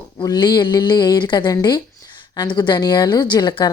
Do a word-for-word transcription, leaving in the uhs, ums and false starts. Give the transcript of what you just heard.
ఉల్లి ఎల్లుల్లి వేయరు కదండి, అందుకు ధనియాలు జీలకర్ర.